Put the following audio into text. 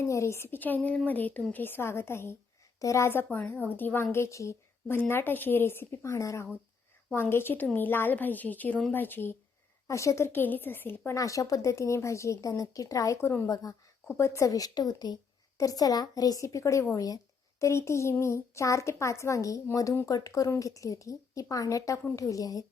या रेसिपी चॅनलमध्ये तुमचे स्वागत आहे. तर आज आपण अगदी वांग्याची भन्नाट अशी रेसिपी पाहणार आहोत. वांग्याची तुम्ही लाल भाजी, चिरून भाजी अशा तर केलीच असेल, पण अशा पद्धतीने भाजी एकदा नक्की ट्राय करून बघा, खूपच चविष्ट होते. तर चला रेसिपीकडे वळूयात. तर इथेही मी 4 ते 5 वांगी मधून कट करून घेतली होती, ती पाण्यात टाकून ठेवली आहेत.